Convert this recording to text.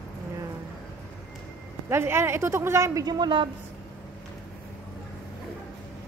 Ayan. Labs, itutok mo sa akin video mo, Labs.